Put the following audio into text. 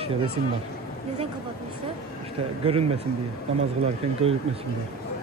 Resim var. Neden kapatmışlar? İşte görünmesin diye. Namaz kılarken gözükmesin diye.